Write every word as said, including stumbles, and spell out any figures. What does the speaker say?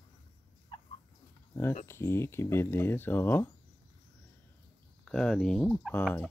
Aqui, que beleza, ó. Carinho, pai.